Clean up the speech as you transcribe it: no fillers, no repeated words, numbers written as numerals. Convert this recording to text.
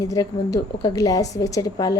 నిద్రకు ముందు ఒక గ్లాస్ వెచ్చటి పాల.